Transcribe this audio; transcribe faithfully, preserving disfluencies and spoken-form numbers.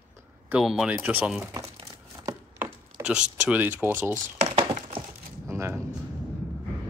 Double money just on just two of these portals. And then.